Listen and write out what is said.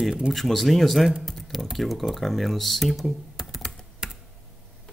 Últimas linhas, né? Então aqui eu vou colocar menos 5.